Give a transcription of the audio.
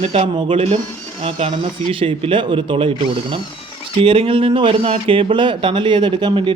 എന്നിട്ട് ആ മുകളിലും ആ കാണുന്ന സി ഷേപ്പിൽ ഒരു തുള ഇട്ട് കൊടുക്കണം. സ്റ്റിയറിങ്ങിൽ നിന്ന് വരുന്ന ആ കേബിള് ടണൽ ചെയ്തെടുക്കാൻ വേണ്ടി.